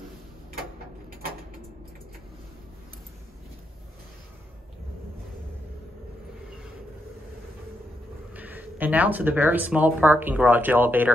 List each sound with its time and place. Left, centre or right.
8.3 s speech: centre